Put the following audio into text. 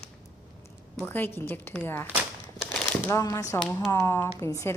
บ่เคยกินจักเทื่อ ลองมาสองห่อเป็นเส้น